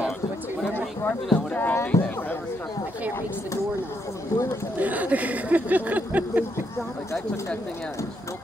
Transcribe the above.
Whatever you know, whatever. I can't reach the door now. Like I took that thing out. It was